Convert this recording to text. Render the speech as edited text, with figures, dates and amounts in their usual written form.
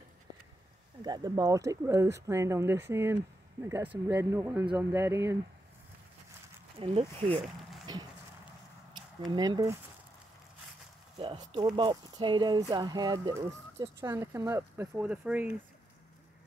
I got the Baltic rose planted on this end. I got some red Norlands on that end. And look here. Remember the store-bought potatoes I had that was just trying to come up before the freeze?